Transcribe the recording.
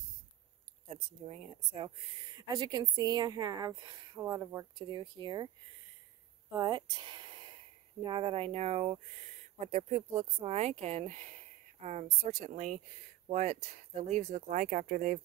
that's doing it. So as you can see, I have a lot of work to do here, but now that I know what their poop looks like and certainly what the leaves look like after they've